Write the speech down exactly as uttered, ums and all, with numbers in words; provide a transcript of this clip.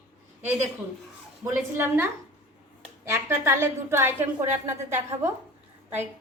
এই দেখুন, বলেছিলাম না একটা তালে দুটো আইটেম করে আপনাদের দেখাবো, তাই।